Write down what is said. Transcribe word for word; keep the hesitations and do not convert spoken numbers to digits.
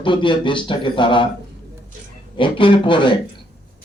দিয়ে দেশটাকে তারা একের পর এক।